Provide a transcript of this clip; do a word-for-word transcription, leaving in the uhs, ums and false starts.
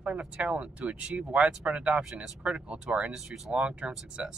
Of talent to achieve widespread adoption is critical to our industry's long-term success.